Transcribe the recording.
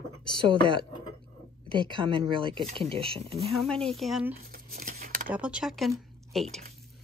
so that they come in really good condition. And how many again? Double checking. 8.